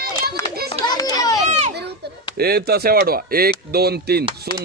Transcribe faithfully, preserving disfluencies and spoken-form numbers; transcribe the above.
ए तसे वाढवा. एक, दोन, तीन. सुंदर.